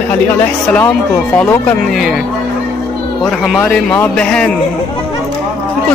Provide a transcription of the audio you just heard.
अली अलैहिस्सलाम को फॉलो करनी है और हमारे माँ बहन उनको।